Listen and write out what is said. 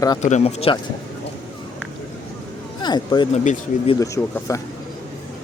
Оператори мовчать. А, відповідно, більше відвідувачів у кафе.